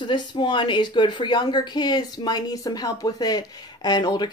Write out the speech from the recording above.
So this one is good for younger kids, might need some help with it, and older